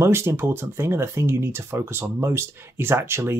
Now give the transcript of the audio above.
Most important thing, and the thing you need to focus on most, is actually